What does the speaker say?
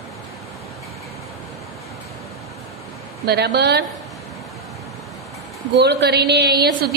બરાબર? ગોળ કરીને અહીંયા સુધી.